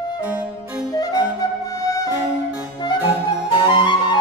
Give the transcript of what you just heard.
(no speech)